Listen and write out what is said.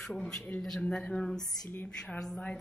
Olmuş ellerimden, hemen onu sileyim. Şarjdaydı.